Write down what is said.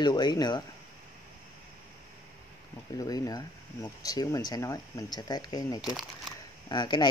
Lưu ý nữa, một cái lưu ý nữa, một xíu mình sẽ nói, mình sẽ test cái này trước. Cái này.